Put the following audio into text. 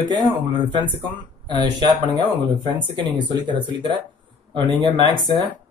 உங்களோட ஃப்ரெண்ட்ஸுக்கும் ஷேர் பண்ணுங்க. உங்களோட ஃப்ரெண்ட்ஸுக்கு நீங்க சொல்லித்தர சொல்லித்தர நீங்க மேக்ஸை.